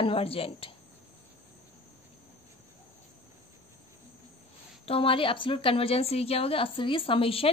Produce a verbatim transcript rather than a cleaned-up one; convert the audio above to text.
Convergent. तो हमारी absolute convergence क्या होगा, series summation.